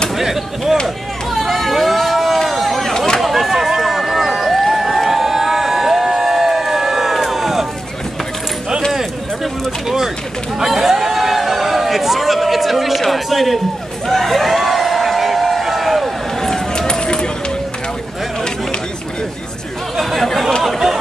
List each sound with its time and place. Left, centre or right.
0.1 s chop: centre
0.8 s run: centre
3.2 s a sound: centre
4.8 s crowd: centre
8.9 s a sound: centre
16.3 s run: centre
16.7 s run: left
20.0 s chatter: centre
20.6 s chatter: centre